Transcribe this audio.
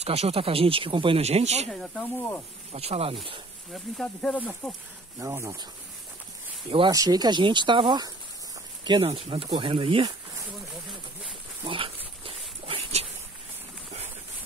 Os cachorros tá com a gente aqui acompanhando a gente. Nós estamos. Pode falar, Nando. Não é brincadeira, não. Não, Nando. Eu achei que a gente tava... Que, Nando? Nando correndo aí. Bora. Corrente.